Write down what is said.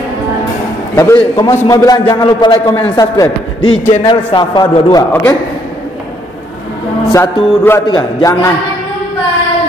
Tapi kamu semua bilang jangan lupa like, comment, and subscribe di channel Safa 22, oke? 1, 2, 3. Jangan lupa.